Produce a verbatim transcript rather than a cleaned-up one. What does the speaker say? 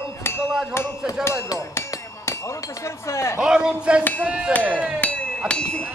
Horúci kováč, horúce železo. Horúce srdce! Horúce srdce! A ty si